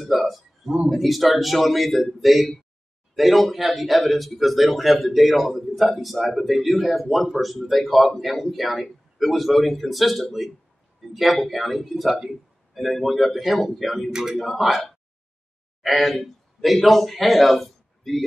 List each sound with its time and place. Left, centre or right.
0.1 s speech: centre